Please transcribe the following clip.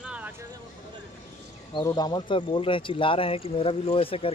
और वो डामर सर बोल रहे हैं, चिल्ला रहे हैं कि मेरा भी लो ऐसे कर।